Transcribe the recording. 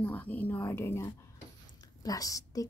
Nung aking in-order na plastic.